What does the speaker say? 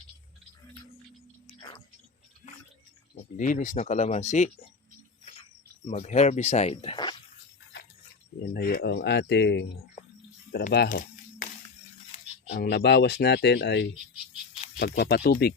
Maglinis ng kalamansi, mag-herbicide. Yan ay ang ating trabaho. Ang nabawas natin ay pagpapatubig.